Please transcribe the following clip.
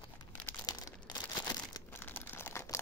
(no speech)